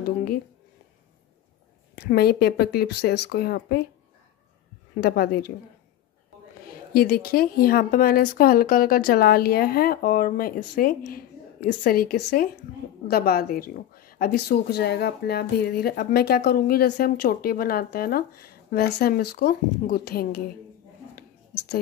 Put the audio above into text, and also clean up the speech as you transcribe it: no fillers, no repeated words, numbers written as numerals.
दूंगी। मैं ये पेपर क्लिप से इसको यहाँ पे दबा दे रही हूँ। ये देखिए, यहाँ पे मैंने इसको हल्का हल्का जला लिया है और मैं इसे इस तरीके से दबा दे रही हूँ। अभी सूख जाएगा अपने आप धीरे धीरे। अब मैं क्या करूँगी, जैसे हम चोटी बनाते हैं ना, वैसे हम इसको गूँथेंगे इस तरीके।